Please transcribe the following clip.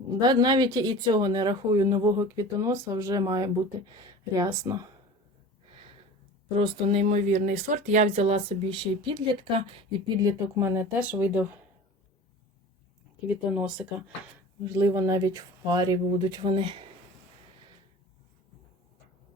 Навіть і цього не рахую, нового квітоноса вже має бути рясно. Просто неймовірний сорт. Я взяла собі ще й підлітка, і підліток в мене теж видав квітоносика. Можливо, навіть в парі будуть вони.